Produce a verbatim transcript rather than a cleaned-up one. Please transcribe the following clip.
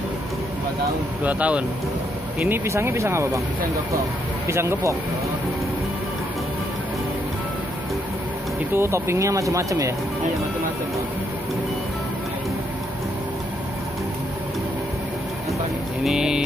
Dua tahun. Dua tahun. Ini pisangnya pisang apa, Bang? Pisang gepok. Pisang gepok. Itu toppingnya macam-macam ya? Iya, macam-macam, Bang. Ini.